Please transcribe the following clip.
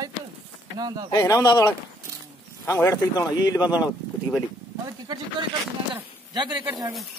ಏ, ಏನೋ ಒಂದು ಅದ ಒಳಗೆ ಹಂಗೆ ಹೊರಡ್ ತೆಗಿತಾವ. ಇಲ್ಲಿ ಬಂದವಣ ಕುತ್ತಿಗೆ ಬಲಿ. ಅದಕ್ಕೆ ಈ ಕಡೆ ಸಿಗ್ತಾವ್ರಿ, ಈ ಕಡೆ ಸಿಗ್ತಾವ. ಜಾಗ್ರಿ ಈ ಕಡೆ.